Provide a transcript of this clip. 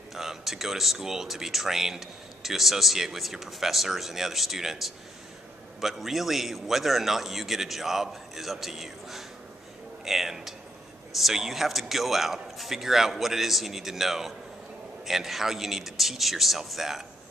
To go to school, to be trained, to associate with your professors and the other students. But really, whether or not you get a job is up to you. And so you have to go out, figure out what it is you need to know, and how you need to teach yourself that.